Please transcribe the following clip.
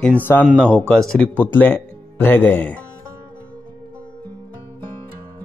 इंसान न होकर सिर्फ पुतले रह गए हैं।